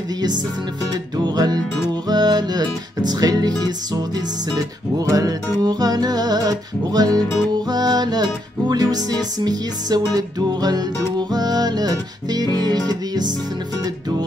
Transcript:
Yes tenfel-d, uɣal-d, uɣal-d, ttxil-k i ṣṣut-is sel-d, uɣal-d, uɣal-d, uɣal-d, uɣal-d, ul-iw s yisem-ik yessawel-d, uɣal-d, uɣal-d, tayri-k d yes tenfel-d.